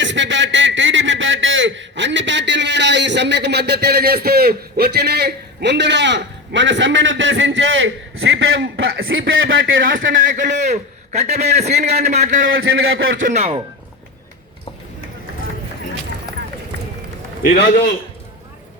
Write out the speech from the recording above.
SP party, TDP party, అన్ని పార్టీలు కూడా ఈ సమ్మెకు మద్దతు తెలియజేస్తూ వచ్చినాయి. ముందుగా మన సమ్మెను ఉద్దేశించి సిపిఐ పార్టీ రాష్ట్ర నాయకులు కట్టబోయిన సీన్ గారిని మాట్లాడవలసిందిగా కోరుతున్నాం. ఈరోజు